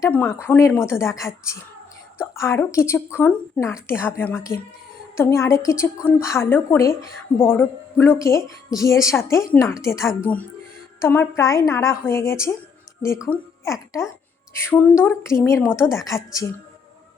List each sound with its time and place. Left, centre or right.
0.0 s a woman's voice: centre
2.3 s a woman's voice: centre